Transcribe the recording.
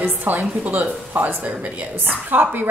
Is telling people to pause their videos. Copyright.